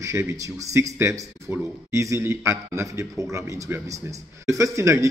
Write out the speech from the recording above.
Share with you 6 steps to follow easily add an affiliate program into your business. The first thing that you need